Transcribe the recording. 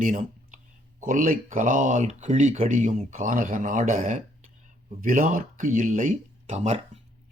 கொல்லைக் கலால் கிளி கடியும் கானக நாட விலார்க்கு இல்லை தமர்.